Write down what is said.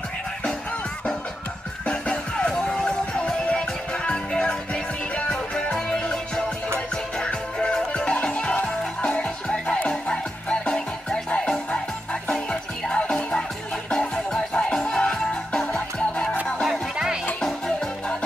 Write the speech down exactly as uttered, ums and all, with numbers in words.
ไม่ได้